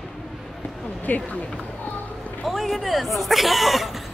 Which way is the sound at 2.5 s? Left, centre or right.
Centre.